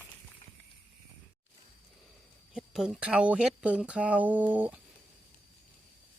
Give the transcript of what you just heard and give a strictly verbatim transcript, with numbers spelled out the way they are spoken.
เฮ็ดเพิงเขาเฮ็ดเพิงเขา